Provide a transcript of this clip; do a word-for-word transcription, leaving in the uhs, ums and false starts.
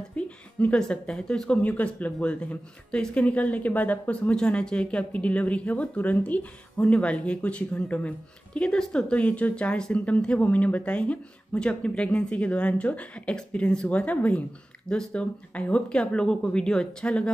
भी निकल सकता है, तो इसको म्यूकस प्लग बोलते हैं। तो इसके निकलने के बाद आपको समझ आना चाहिए कि आपकी डिलीवरी है वो तुरंत ही होने वाली है, कुछ ही घंटों में। ठीक है दोस्तों, तो ये जो चार सिम्टम थे वो मैंने बताए हैं, मुझे अपनी प्रेगनेंसी के दौरान जो एक्सपीरियंस हुआ था वही। दोस्तों I hope कि आप लोगों को वीडियो अच्छा लगा।